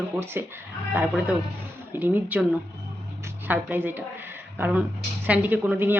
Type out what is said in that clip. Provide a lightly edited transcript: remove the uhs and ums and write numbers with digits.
করছে। তারপরে তো রিমির জন্য সারপ্রাইজ এটা, কারণ স্যান্ডিকে কোনো দিনই।